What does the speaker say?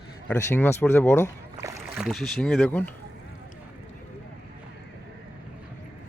একটা শিঙি মাছ পড়েছে বড়, দেশি শিঙি দেখুন।